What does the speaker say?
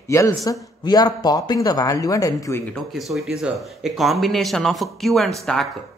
Else we are popping the value and enqueuing it. Okay, so it is a combination of a queue and stack.